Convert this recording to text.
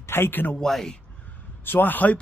taken away. So I hope